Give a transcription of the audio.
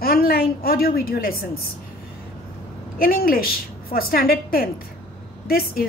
Online audio video lessons in English for Standard 10th. This is